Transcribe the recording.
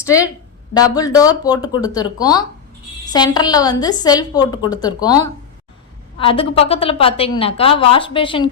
Next double door போட்டு கொடுத்துருக்கோம். சென்டரில் வந்து செல்ஃப் போட்டு கொடுத்துருக்கோம். அதுக்கு பக்கத்தில் பார்த்தீங்கன்னாக்கா வாஷ் பேஷன்.